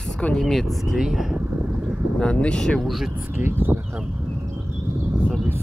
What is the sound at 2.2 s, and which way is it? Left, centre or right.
Speech, centre.